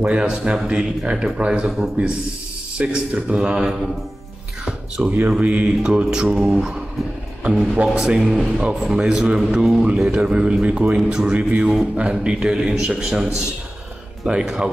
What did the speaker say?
Via Snapdeal at a price of rupees 6999. So here we go through unboxing of Meizu M2. Later we will be going through review and detailed instructions like how